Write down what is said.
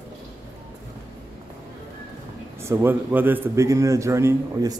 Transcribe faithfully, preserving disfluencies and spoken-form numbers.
So whether, whether it's the beginning of the journey or you're